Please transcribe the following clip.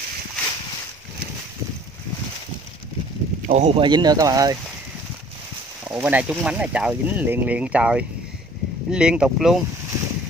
Ồ, dính nữa các bạn ơi. Ồ, bên này chúng mánh là trời, dính liền liền trời, dính liên tục luôn.